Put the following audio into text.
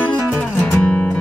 (no speech)